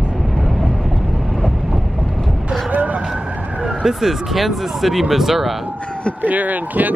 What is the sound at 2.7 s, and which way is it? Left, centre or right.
Vehicle, right.